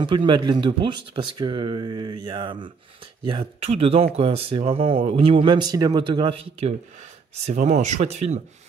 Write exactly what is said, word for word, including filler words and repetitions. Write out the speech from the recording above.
Un peu une Madeleine de Proust, parce que il y a, y a tout dedans, quoi. C'est vraiment, au niveau même cinématographique, c'est vraiment un chouette film.